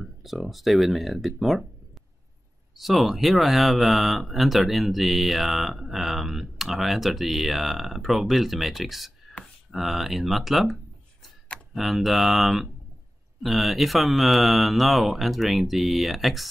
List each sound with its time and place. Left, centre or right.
0.0 s speech: centre
2.8 s speech: centre